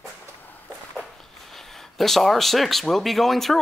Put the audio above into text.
This R6 will be going through.